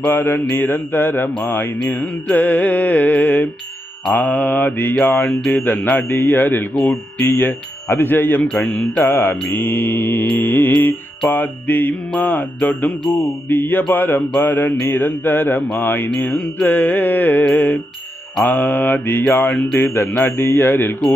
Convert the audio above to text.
பரன் நிரந்தரமாய் நின்ற ஆதியாண்டு தன் அடியரில் கூட்டிய அதிசயம் கண்டாமி. பாத்திமா தொடும் கூடிய பரம்பர நிரந்தரமாய் நின்ற ஆதியாண்டு தன் அடியரில்.